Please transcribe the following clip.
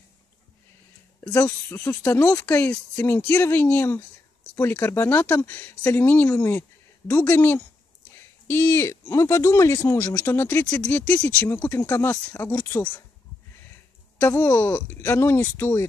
С установкой, с цементированием, с поликарбонатом, с алюминиевыми дугами. И мы подумали с мужем, что на 32 тысячи мы купим КамАЗ огурцов. Того оно не стоит.